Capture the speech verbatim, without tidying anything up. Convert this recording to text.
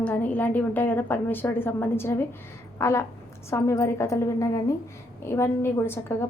కానీ ఇలాంటివి ఉంటాయి కదా పరమేశ్వరుడికి సంబంధించినవి. అలా స్వామివారి కథలు విన్నా కానీ ఇవన్నీ కూడా చక్కగా.